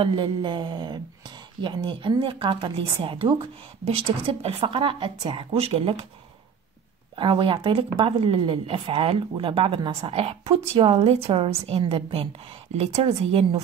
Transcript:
يعني النقاط اللي يساعدوك باش تكتب الفقرة تاعك. واش قال لك؟ راهو يعطي لك بعض الأفعال ولا بعض النصائح. Put your litters in the bin. Litters هي.